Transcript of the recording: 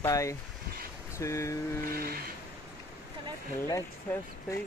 Bay to Calettas Beach.